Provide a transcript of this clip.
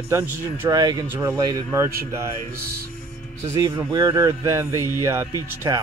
Dungeons & Dragons related merchandise. This is even weirder than the beach towel.